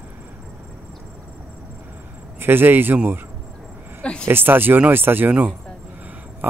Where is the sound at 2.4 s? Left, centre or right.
Right.